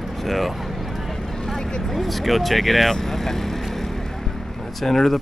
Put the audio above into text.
So let's go check it out. Let's enter the